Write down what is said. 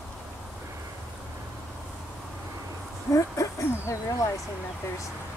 They're realizing that there's